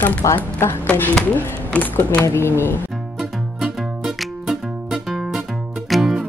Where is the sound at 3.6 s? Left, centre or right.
Centre.